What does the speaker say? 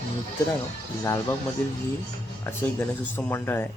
मित्रांनो, लालबागमधील ही असे एक गणेशोत्सव मंडळ आहे.